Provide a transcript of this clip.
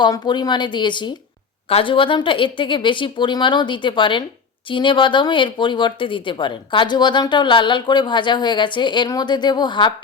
কম পরিমাণে দিয়েছি। কাজু বাদামটা এর থেকে বেশি পরিমাণেও দিতে পারেন, চিনে বাদামও এর পরিবর্তে দিতে পারেন। কাজু বাদামটাও লাল লাল করে ভাজা হয়ে গেছে। এর মধ্যে দেব হাফ